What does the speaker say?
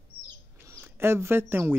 Everything.